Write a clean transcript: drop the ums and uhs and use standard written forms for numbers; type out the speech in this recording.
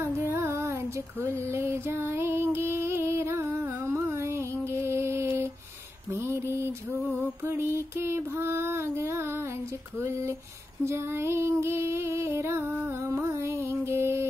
आज खुल जाएंगे, राम आएंगे। मेरी झोपड़ी के भाग आज खुल जाएंगे, राम आएंगे।